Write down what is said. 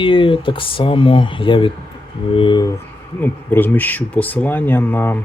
І так само я ну, розміщу посилання на.